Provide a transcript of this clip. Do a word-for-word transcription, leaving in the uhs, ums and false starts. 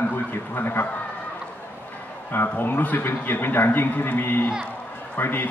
ผู้มีเกียรติทุกท่านนะครับ ผมรู้สึกเป็นเกียรติเป็นอย่างยิ่งที่ได้มีความดี